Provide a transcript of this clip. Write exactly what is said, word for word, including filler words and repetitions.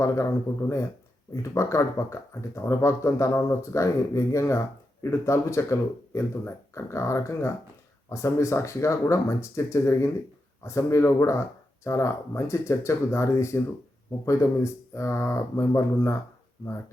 పలకాలనుకుంటూనే ఇటుపక్క అటుపక్క అంటే తమలపాకుతో తల అనొచ్చు, కానీ వ్యంగ్యంగా ఇటు తలుపు చెక్కలు వెళ్తున్నాయి. కనుక ఆ రకంగా అసెంబ్లీ సాక్షిగా కూడా మంచి చర్చ జరిగింది. అసెంబ్లీలో కూడా చాలా మంచి చర్చకు దారితీసిండ్రు. ముప్పై తొమ్మిది మెంబర్లు ఉన్న.